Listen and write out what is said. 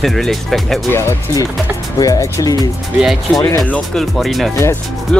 Didn't really expect that we are actually a local foreigners. Yes.